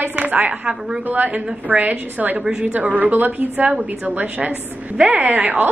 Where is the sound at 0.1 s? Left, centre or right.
Right.